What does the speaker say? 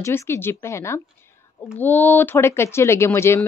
जो इसकी जिप है ना वो थोड़े कच्चे लगे मुझे।